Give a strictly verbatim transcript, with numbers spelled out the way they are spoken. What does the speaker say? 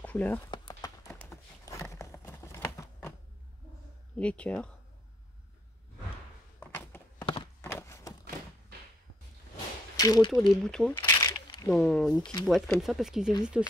Couleurs. Les cœurs. Le retour des boutons dans une petite boîte comme ça, parce qu'ils existent aussi.